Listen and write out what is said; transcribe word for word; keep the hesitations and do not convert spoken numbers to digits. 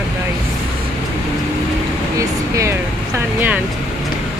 Guys. Is here. Saan yan?